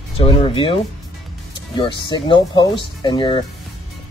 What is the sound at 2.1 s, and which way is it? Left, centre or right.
Speech, centre.